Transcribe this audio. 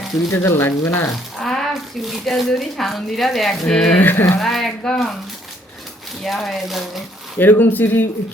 চুড়িটা যা লাগবে না। আর চুড়িটা যদি সানন্দিরা দেখে ওরা একদম ইয়া হয়ে যাবে। এরকম চুড়ি।